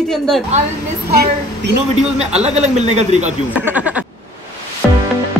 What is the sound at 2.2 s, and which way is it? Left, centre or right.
A man's voice, right.